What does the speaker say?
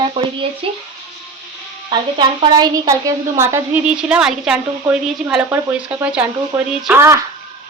করে দিয়েছি। কালকে চান করাইনি, কালকে শুধু মাথা ধুয়ে দিয়েছিলাম, আজকে চানটুকু করে দিয়েছি, ভালো করে পরিষ্কার করে চানটুকু করে দিয়েছি।